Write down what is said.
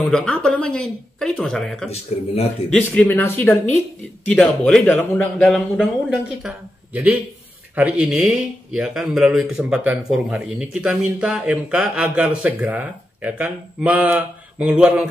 Undang-undang apa namanya ini? Kan itu masalahnya kan? Diskriminatif. Diskriminasi, dan ini tidak boleh dalam undang-undang kita. Jadi hari ini ya kan, melalui kesempatan forum hari ini kita minta MK agar segera ya kan mengeluarkan.